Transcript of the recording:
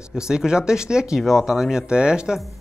Eu sei que eu já testei aqui, viu? Ó, tá na minha testa.